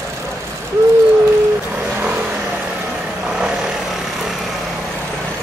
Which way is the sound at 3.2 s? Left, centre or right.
Centre.